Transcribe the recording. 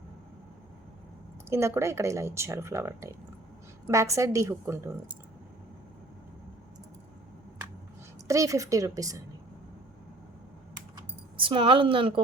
కింద కూడా ఇక్కడ ఇలా ఇచ్చారు flower type. Back side D hook ఉంటుంది. 350 రూపీస్ అండి. స్మాల్ ఉందనుకో.